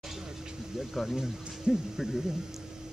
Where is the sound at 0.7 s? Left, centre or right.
Centre.